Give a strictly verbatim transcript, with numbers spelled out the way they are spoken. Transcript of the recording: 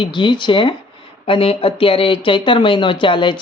ઘી છે અને અત્યારે ચૈતર મહિનો ચાલે.